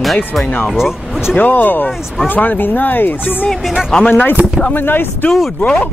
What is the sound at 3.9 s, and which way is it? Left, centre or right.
Speech, left.